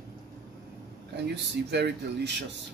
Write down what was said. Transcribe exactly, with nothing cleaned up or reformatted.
Can you see? Very delicious.